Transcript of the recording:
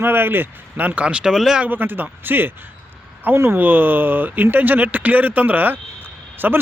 ಆಗಲಿ, ನಾನು ಕಾನ್ಸ್ಟೇಬಲ್ಲೇ ಆಗ್ಬೇಕಂತಿದ್ದ. ಸಿ, ಅವನು ಇಂಟೆನ್ಷನ್ ಎಷ್ಟು ಕ್ಲಿಯರ್ ಇತ್ತಂದ್ರೆ ಸಬ್.